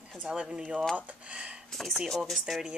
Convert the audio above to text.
Because I live in New York. You see August 30th.